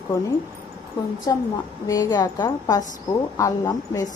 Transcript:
కొంచెం వేగాక పసుపు, అల్లం వేసుకో.